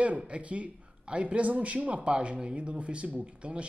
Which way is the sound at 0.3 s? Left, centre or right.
Right.